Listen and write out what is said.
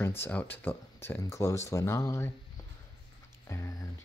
Entrance out to enclosed lanai, and